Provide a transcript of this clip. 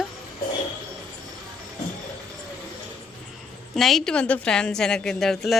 Night வந்து friends எனக்கு இந்த இடத்துல.